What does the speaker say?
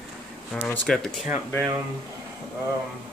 It's got the countdown.